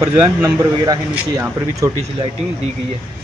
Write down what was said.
पर जो है नंबर वगैरह है नीचे, यहाँ पर भी छोटी सी लाइटिंग दी गई है।